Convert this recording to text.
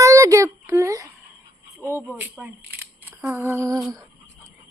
ಗೆಪ್ಲು. ಓ board ಪಂಡ್.